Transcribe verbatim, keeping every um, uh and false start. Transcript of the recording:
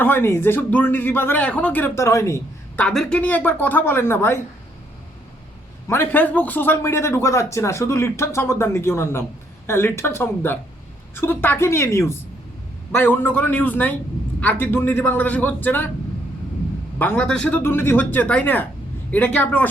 হয়নি, যেসব দুর্নীতিবাজরা এখনও গ্রেপ্তার হয়নি, তাদেরকে নিয়ে একবার কথা বলেন না ভাই। মানে ফেসবুক সোশ্যাল মিডিয়াতে ঢুকা যাচ্ছে না, শুধু লিটন সমদ্দার নাকি ওনার নাম, হ্যাঁ লিটন সমদ্দার, শুধু তাকে নিয়ে নিউজ ভাই, অন্য কোনো নিউজ নাই। আর কি দুর্নীতি বাংলাদেশে হচ্ছে না? বাংলাদেশে তো দুর্নীতি হচ্ছে, তাই না? এটা কি আপনি?